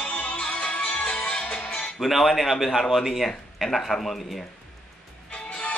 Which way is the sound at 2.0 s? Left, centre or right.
Centre.